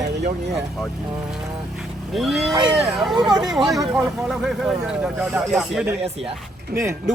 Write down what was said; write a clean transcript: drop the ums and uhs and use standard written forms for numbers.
ยกนี้ เอาจริง นี่ โอ้ยนี่พอแล้วพอแล้วเฮ้ยเฮ้ยเดี๋ยว เดี๋ยวเสีย ไม่ดี เสีย นี่ดู